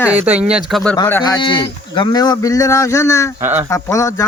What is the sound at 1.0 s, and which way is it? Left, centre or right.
Speech, centre.